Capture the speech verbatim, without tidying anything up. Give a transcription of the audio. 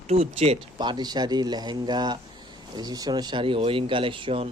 To Z, party sari, lehenga, রিসেপশনের sari, wedding collection.